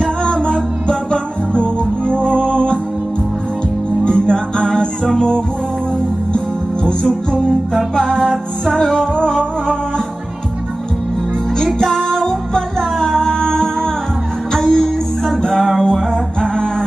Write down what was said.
Magbabago. Inaasa mo, puso kong tapat sa'yo. Ikaw pala ay salawa.